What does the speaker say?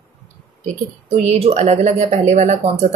ठीक है, तो ये जो अलग अलग है, पहले वाला कौन सा था?